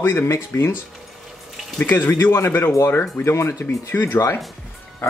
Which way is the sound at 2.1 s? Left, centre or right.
Left.